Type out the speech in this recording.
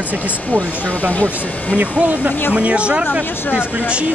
Всякие споры еще там в офисе. Мне холодно, мне жарко, ты включи.